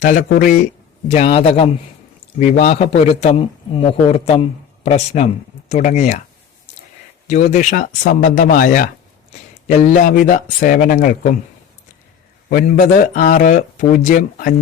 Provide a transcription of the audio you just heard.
തലക്കുറി, ജാതകം, വിവാഹപ്പൊരുത്തം, മുഹൂർത്തം, പ്രശ്നം തുടങ്ങിയ ജ്യോതിഷ സംബന്ധമായ എല്ലാവിധ സേവനങ്ങൾക്കും 9605.